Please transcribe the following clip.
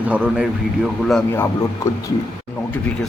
ধরনের ভিডিওগুলো আমি আপলোড করছি, নোটিফিকেশন।